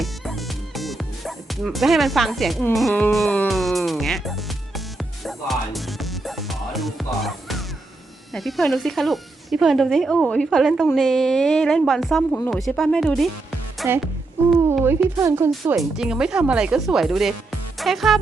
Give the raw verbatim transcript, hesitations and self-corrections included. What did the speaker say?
ไม่ให้มันฟังเสียงอืมอย่างเงี้ย ดูก่อน ขอดูก่อน ไหนพี่เพร์ลดูสิคะลูก พี่เพร์ลดูสิโอ้ยพี่เพร์ลเล่นตรงนี้ เล่นบอลซ่อมของหนูใช่ป่ะแม่ดูดิไหนอุ้ยพี่เพร์ลคนสวยจริงๆอะไม่ทำอะไรก็สวยดูดิแค่คาบ